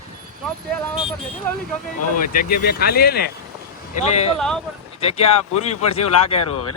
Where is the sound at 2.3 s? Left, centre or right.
Left.